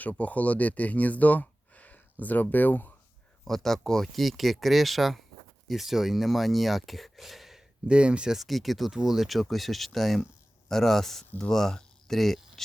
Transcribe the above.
Щоб охолодити гніздо, зробив отако. Тільки криша і все, і нема ніяких. Дивимося, скільки тут вуличок, ось читаємо. Раз, два, три,